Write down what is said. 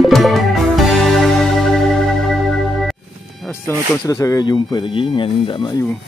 Assalamualaikum saudara-saudara, jumpa lagi dengan Indak Melayu.